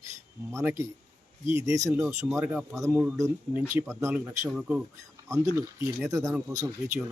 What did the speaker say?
మనకి ఈ దేశంలో సుమారుగా 13 నుంచి 14 లక్షల వరకు అంధులు ఈ నేత్రదానం కోసం వేచి ఉన్నారు.